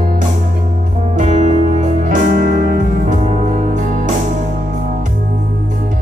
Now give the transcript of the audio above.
(no speech)